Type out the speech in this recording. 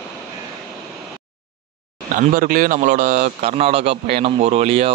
நண்பர்களே, நம்மளோட கர்நாடகா பயணம் ஒரு வழியாக